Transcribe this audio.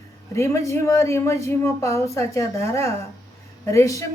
रिमझिम रिमझिम पावसाच्या धारा, रेशमी.